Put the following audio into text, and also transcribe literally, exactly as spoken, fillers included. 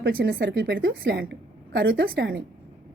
చిన్న సర్కిల్ పెడుతూ స్లాంట్, కరువుతో స్టాండింగ్.